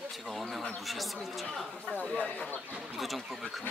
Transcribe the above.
제가 어명을 무시했습니다. 전하. 무도정법을.